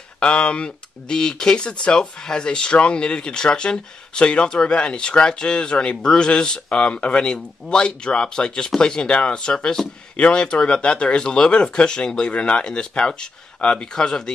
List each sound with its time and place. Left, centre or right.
0.2 s speech: left
7.3 s speech: centre
7.8 s speech: centre